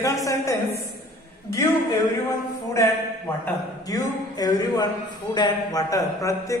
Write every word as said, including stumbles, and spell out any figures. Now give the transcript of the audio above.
Second sentence, give everyone food and water. Give everyone food and water. प्रत्येक.